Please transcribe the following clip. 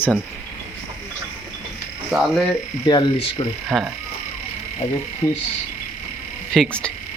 তাহলে 42 করে। হ্যাঁ। আগে ফিস। ফিক্সড।